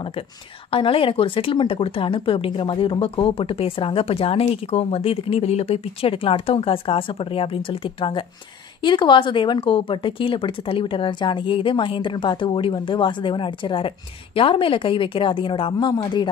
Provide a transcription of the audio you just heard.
உனக்கு, அதனால எனக்கு ஒரு செட்டில்மெண்ட்டை கொடுத்து அனுப்பு அப்படிங்கிற மாதிரி ரொம்ப கோவப்பட்டு பேசுகிறாங்க. இப்போ ஜானகிக்கு கோவம் வந்து இதுக்கு நீ வெளியில் போய் பிச்சை எடுக்கலாம், அடுத்தவங்க காசுக்கு ஆசைப்படுறியா அப்படின்னு சொல்லி திட்டுறாங்க. இதுக்கு வாசுதேவன் கோவப்பட்டு கீழே பிடிச்சி தள்ளி விட்டுறாரு ஜானகி. இதே மகேந்திரன் பார்த்து ஓடி வந்து வாசுதேவன் அடிச்சிடறாரு. யார் மேலே கை வைக்கிற, அது என்னோட அம்மா மாதிரிடா.